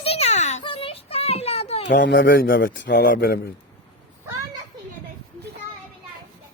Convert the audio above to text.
Sonuçta hala da Tamam ebeyim evet. Hala ben ebeyim. Sonra seni ebesin. Bir daha ebelersin.